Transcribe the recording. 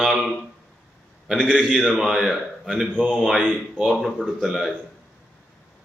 അനുഗ്രഹീതമായ അനുഭവമായി, ഓർമ്മപ്പെടുത്തലായി.